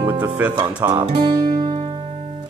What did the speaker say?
With the fifth on top.